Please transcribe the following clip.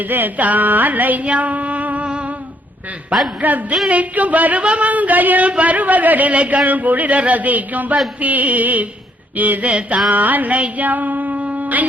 இது தானையம். பக்கத்தில் நிற்கும் பருவமங்கையில் பருவகடிலை கண் குளிர ரசிக்கும் பக்தி இது தானையம்.